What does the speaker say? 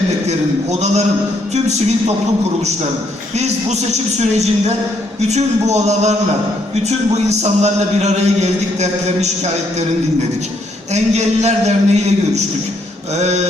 Derneklerin, odaların, tüm sivil toplum kuruluşlarının. Biz bu seçim sürecinde bütün bu odalarla, bütün bu insanlarla bir araya geldik, dertlerini, şikayetlerini dinledik. Engelliler Derneği ile görüştük.